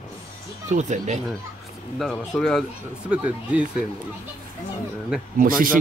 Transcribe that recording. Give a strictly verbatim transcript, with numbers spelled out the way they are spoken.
そういうことだよね。ね、だからそれは全て人生のね、あれだよね。もう指針。